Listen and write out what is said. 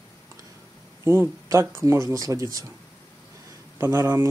Ну, так можно насладиться панорамным.